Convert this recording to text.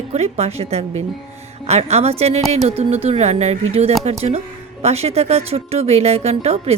করে পাশে থাকবেন। আর আমার চ্যানেলে নতুন নতুন রান্নার ভিডিও দেখার জন্য পাশে থাকা ছোট্ট বেল আইকনটাও প্রেস।